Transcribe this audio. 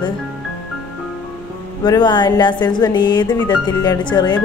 ഒരു vanilla essence തന്നെ ഏത് വിധത്തിലാണ് ചെറിയ.